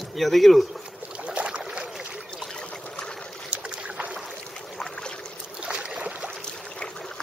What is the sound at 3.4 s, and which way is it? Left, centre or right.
Boat, right.